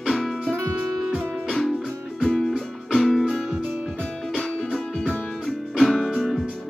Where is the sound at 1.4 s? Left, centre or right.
Centre.